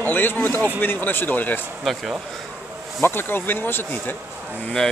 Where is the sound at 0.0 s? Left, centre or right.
Left.